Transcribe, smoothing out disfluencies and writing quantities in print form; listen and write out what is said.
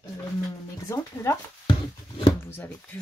mon exemple là, comme vous avez pu